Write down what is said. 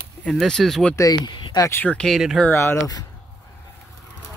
And this is what they extricated her out of.